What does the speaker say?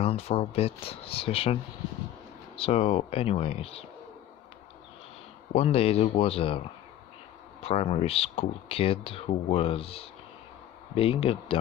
For a bit session. So anyways, one day there was a primary school kid who was being a